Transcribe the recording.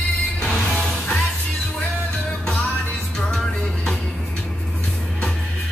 Ashes where their bodies burning.